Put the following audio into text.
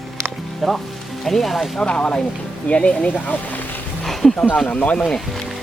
แต่ก็อันนี้อะไรเก้าดาวอะไรเนี่ยเอียนี่อันนี้ก็เอา เก้าดาวหนามน้อยมั้งเนี่ย